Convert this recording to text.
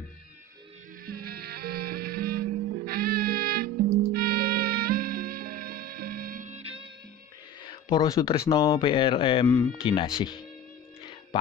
Para sutresna PLM kinasih.